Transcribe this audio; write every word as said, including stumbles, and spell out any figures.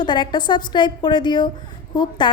তারা একটা সাবস্ক্রাইব করে দিও। খুব।